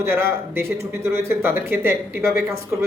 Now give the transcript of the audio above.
যারা দেশে ছুটিতে রয়েছেন তাদের ক্ষেত্রে একটিভাবে কাজ করবে।